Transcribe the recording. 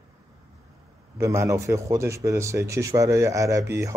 به منافع خودش برسه. کشورهای عربی.